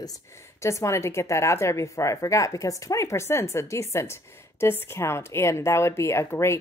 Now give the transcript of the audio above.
Just wanted to get that out there before I forgot, because 20% is a decent discount, and that would be a great